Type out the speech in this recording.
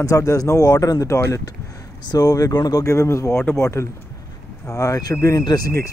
Turns out there's no water in the toilet, so we're going to go give him his water bottle. It should be an interesting experience.